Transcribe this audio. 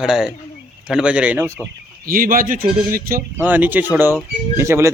खड़ा है, ठंड बज रही है ना उसको। ये बाजू छोड़ो नीचे। हाँ, नीचे छोड़ो, नीचे बोले।